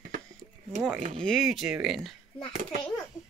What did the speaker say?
What are you doing? Nothing.